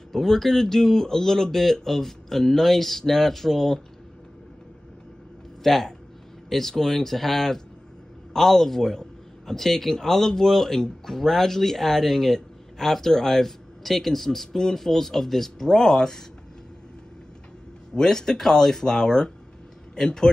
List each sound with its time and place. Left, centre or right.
0.1 s speech: centre
5.6 s a man's voice: centre
15.6 s speech: centre
17.9 s speech: centre